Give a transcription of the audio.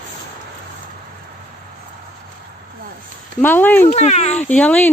Маленьку ялинку.